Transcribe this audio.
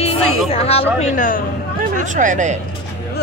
And jalapeno. Let me try that.